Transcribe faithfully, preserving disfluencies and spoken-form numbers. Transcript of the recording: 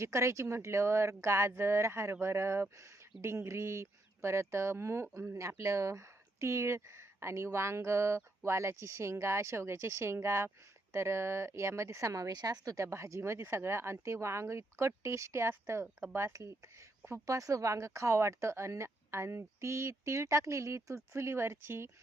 करायची म्हटल्यावर गाजर, हरभरं, डिंगरी, परत मू आपलं तीळ आणि वांग, वालाची शेंगा, शेवग्याच्या शेंगा, तर यामध्ये समावेश असतो त्या भाजीमध्ये सगळा. आणि ते वांग इतकं टेस्टी असतं का बास, खूप असं वांगं खावं वाटतं. आणि आणि ती तीळ टाकलेली तू चुलीवरची.